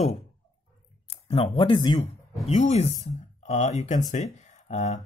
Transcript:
So now what is U? U is you can say